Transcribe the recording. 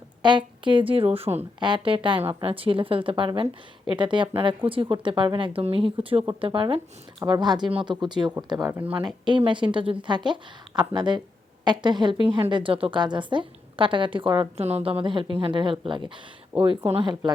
1 KG রসুন at a time আপনারা ছিলে ফেলতে পারবেন। এটাতে আপনারা কুচি করতে পারবেন, একদম মিহি কুচিও করতে পারবেন, আবার ভাজির মতো কুচিও করতে পারবেন। মানে এই মেশিনটা যদি থাকে আপনাদের একটা হেল্পিং হ্যান্ডের যত কাজ আছে, কাটাকাটি করার জন্য তো আমাদের হেল্পিং হ্যান্ডের হেল্প লাগে, ওই কোনো হেল্প লাগে।